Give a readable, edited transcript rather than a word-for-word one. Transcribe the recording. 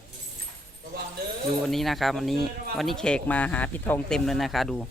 ดูวันนี้นะคะ วันนี้แขกมาหาพี่ทองเต็มเลยนะคะ ดู